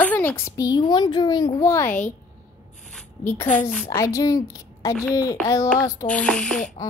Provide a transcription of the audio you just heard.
XP, wondering why? Because I lost all of it.